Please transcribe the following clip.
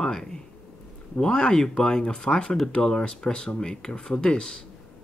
Why are you buying a $500 espresso maker for this?